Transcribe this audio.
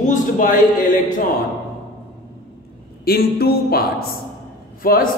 Used by electron in two parts. First,